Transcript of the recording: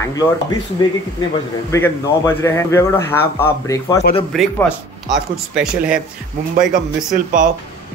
Bangalore. अभी सुबह के कितने बज रहे हैं? सुबह के 9 बज रहे हैं। We are going to have our breakfast. For the breakfast आज कुछ स्पेशल है, मुंबई का मिसल पाव।